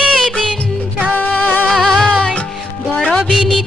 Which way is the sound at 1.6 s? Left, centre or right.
Centre.